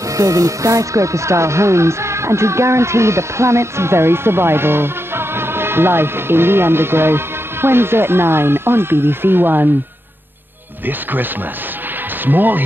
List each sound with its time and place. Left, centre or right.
0.2 s speech: right
12.3 s speech: right